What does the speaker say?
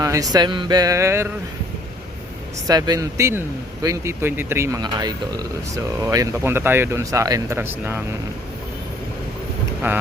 December 17, 2023, mga idol. So ayun, papunta tayo doon sa entrance ng